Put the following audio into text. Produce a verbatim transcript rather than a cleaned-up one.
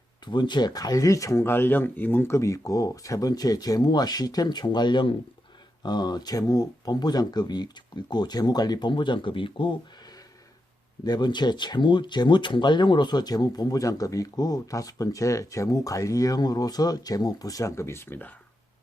두 번째 관리총괄형 임원급이 있고, 세 번째 재무와 시스템 총괄형 어, 재무본부장급이 있고 재무관리본부장급이 있고, 네 번째 재무, 재무총괄형으로서 재무본부장급이 있고, 다섯 번째 재무관리형으로서 재무부서장급이 있습니다.